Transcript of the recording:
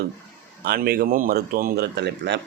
ஆன்மீகமும் மருத்துவங்கிற தலைப்பில்.